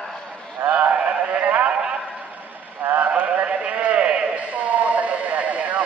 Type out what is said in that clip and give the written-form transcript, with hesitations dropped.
ชัดเจนนะครับ เบิ่งกันดี โอ้ ชัดเจนเนาะ